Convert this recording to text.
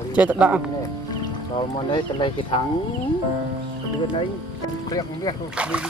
ចេះតែដាក់ ដល់មកនេះតលេគេថាងលឿនអីព្រៀងមាស។